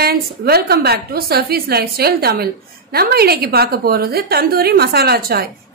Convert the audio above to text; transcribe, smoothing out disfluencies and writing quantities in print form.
Friends, welcome back to Safi's lifestyle Tamil. நம்ம இன்னைக்கு பார்க்க போகிறது தந்தூரி மசாலா சாய்.